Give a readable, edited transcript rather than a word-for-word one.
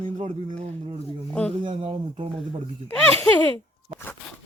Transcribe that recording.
നീന്തൽ പഠിപ്പിക്കും, നീന്തൽ പഠിപ്പിക്കും. നീന്തൽ ഞാൻ നാളെ മുട്ടോളം മാത്രം പഠിപ്പിക്കും.